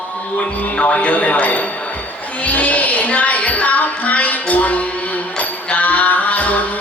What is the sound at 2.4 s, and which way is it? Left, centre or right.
Music, left.